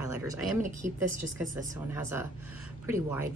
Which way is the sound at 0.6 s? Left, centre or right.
Right.